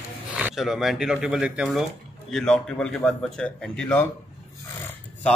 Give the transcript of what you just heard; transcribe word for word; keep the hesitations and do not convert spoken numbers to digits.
चलो मैं anti log table देखते हैं हम लोग। ये लॉग टेबल के बाद बचा है एंटी लॉग।